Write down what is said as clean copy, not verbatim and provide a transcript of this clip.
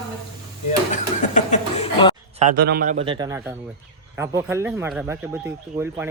સાધનો અમારા બધા ટનાટન હોય. કાપો ખાલી નથી મારતા, બાકી બધું ઓઇલ પાણી.